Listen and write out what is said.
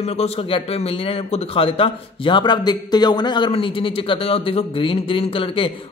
मेरे को उसका गेटवे मिल नहीं रहा है, आपको दिखा देता। यहाँ पर आप देखते जाओगे ना, अगर मैं नीचे नीचे करता जाऊँ देखो green green colour के।